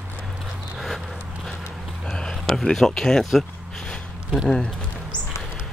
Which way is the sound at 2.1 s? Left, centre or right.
Centre.